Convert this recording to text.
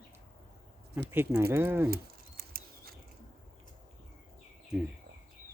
น้ำพริกหน่อยเด้อ